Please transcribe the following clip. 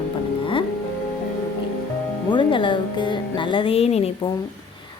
பண்ணுங்கள். ஓகே, முடிஞ்ச அளவுக்கு நல்லதே நினைப்போம்.